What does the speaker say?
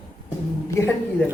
আর কি।